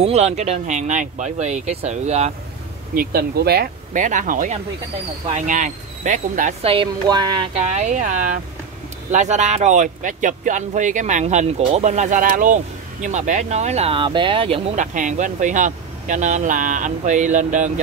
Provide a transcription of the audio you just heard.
Muốn lên cái đơn hàng này bởi vì cái sự nhiệt tình của bé. Bé đã hỏi anh Phi cách đây một vài ngày, bé cũng đã xem qua cái Lazada rồi, bé chụp cho anh Phi cái màn hình của bên Lazada luôn. Nhưng mà bé nói là bé vẫn muốn đặt hàng với anh Phi hơn, cho nên là anh Phi lên đơn cho.